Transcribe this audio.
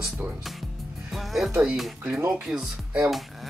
Достоинств. Это и клинок из М.